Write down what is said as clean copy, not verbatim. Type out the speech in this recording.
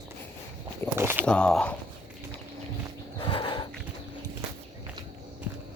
কি অবস্থা।